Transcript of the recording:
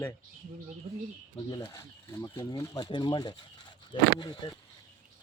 മതിയല്ലേ? നമുക്ക് ഇനിയും മറ്റേനും വേണ്ടേ?